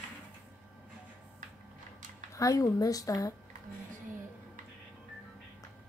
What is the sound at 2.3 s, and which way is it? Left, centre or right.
Speech, left.